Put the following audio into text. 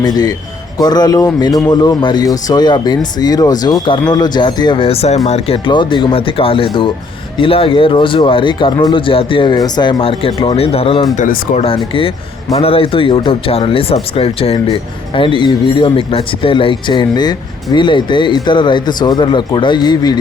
9. కొర్రలు, మినుములు మరియు సోయాబీన్స్ ఈరోజు కర్నూలు జాతీయ వ్యవసాయ మార్కెట్లో దిగుమతి కాలేదు. ఇలాగే రోజువారీ కర్నూలు జాతీయ వ్యవసాయ మార్కెట్లోని ధరలను తెలుసుకోవడానికి మన రైతు యూట్యూబ్ ఛానల్ని సబ్స్క్రైబ్ చేయండి. అండ్ ఈ వీడియో మీకు నచ్చితే లైక్ చేయండి. వీలైతే ఇతర రైతు సోదరులకు కూడా ఈ వీడియో.